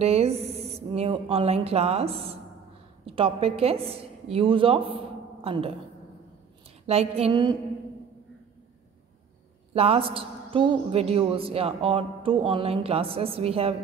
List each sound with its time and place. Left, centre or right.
0.0 s a man's voice: right
6.9 s a man's voice: right
9.8 s a man's voice: right